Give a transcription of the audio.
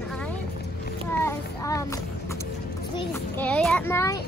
Night, because it's really scary at night.